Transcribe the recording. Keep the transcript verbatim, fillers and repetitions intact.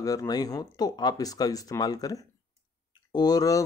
अगर नहीं हो तो आप इसका इस्तेमाल करें। और।